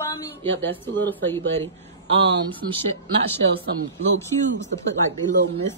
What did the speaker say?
Yep, that's too little for you, buddy. Some not shells, some little cubes to put like the little